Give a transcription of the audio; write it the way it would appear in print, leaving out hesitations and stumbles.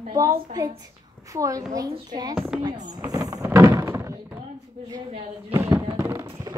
Ball pit for Lincoln. Assim, ó. Carregando, fico ajoelhada, de ajoelhada eu.